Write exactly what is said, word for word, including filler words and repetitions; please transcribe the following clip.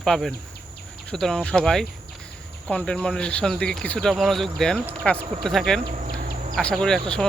পাবেন। সুতরাং সবাই কন্টেন্ট মনিটাইজেশন দিকে কিছুটা মনোযোগ দেন, কাজ করতে থাকেন। আশা করি একটা সময়।